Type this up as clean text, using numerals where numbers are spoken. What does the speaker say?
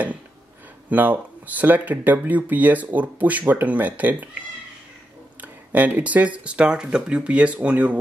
Now select WPS or push button method, and it says start WPS on your